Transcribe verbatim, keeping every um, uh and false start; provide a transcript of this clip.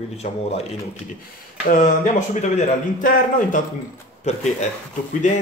Diciamo dai, inutili. Eh, andiamo subito a vedere all'interno, intanto, perché è tutto qui dentro.